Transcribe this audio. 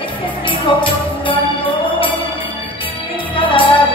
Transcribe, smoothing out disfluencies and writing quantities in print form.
Es que sigo procurando en cada.